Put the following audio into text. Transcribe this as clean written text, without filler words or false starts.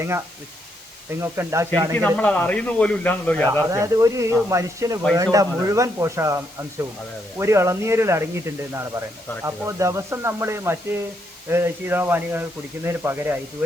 തെങ്ങൊക്കെ ഉണ്ടാക്കുകയാണെങ്കിൽ നമ്മൾ അത് അറിയുന്ന പോലും ഇല്ല എന്നുള്ളത് യാഥാർത്ഥ്യം. അതായത് ഒരു മനുഷ്യന് വേണ്ട മുഴുവൻ പോഷകാംശവും ഒരു ഇളനീരിൽ അടങ്ങിയിട്ടുണ്ട് എന്നാണ് പറയുന്നത്. അപ്പോൾ ദിവസം നമ്മൾ മറ്റ് ശീതളപാനീയങ്ങൾ കുടിക്കുന്നതിന് പകരമായിട്ട്.